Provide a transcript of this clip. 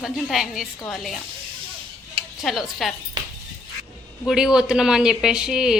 కొంచెం టైం తీసుకోవాలి ఇక. చలో స్టార్ట్. గుడికి పోతున్నాం అని చెప్పేసి.